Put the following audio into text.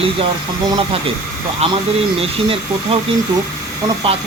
যাওয়ার সম্ভাবনা থাকে। তো আমাদের এই মেশিনের কোথাও কিন্তু কোনো পাথর।